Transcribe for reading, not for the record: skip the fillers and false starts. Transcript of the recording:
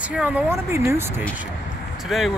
Here on the Wannabe News Station. Today we're